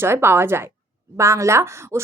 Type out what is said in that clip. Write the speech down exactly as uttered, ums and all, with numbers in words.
পাওয়া যায়। বাংলা ও।